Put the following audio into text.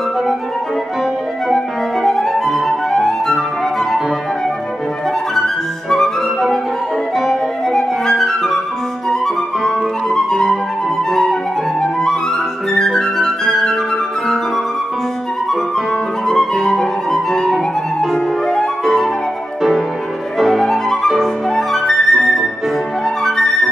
(no speech)